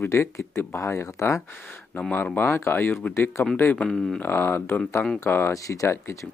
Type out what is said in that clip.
Ayurvedic kitip bahaya kata namar ba ka Ayurvedic kamdei ban dontang ka sijat ke jing.